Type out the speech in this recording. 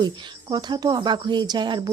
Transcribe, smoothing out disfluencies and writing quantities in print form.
কথা তো অবাক হয়ে যায় আর।